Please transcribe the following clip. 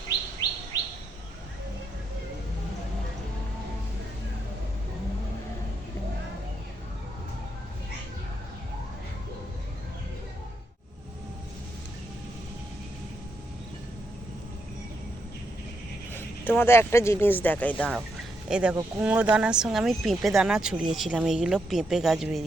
তোমাদের একটা জিনিস দেখাই, দাঁড়াও। এই দেখো, কুমড়ো দানার সঙ্গে আমি পেঁপে দানা ছড়িয়েছিলাম, এইগুলো পেঁপে গাছ বেরিয়ে।